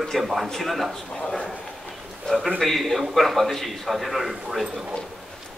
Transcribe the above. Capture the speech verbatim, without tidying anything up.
그렇게 많지는 않습니다. 어, 그러니까 이 애국가는 반드시 사절을 불러야 되고.